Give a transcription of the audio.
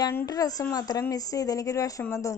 രണ്ട് ഡ്രസ്സ് മാത്രം മിസ് ചെയ്ത് എനിക്കൊരു വിഷമം തോന്നി.